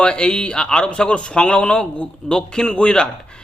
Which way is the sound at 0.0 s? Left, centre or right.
Centre.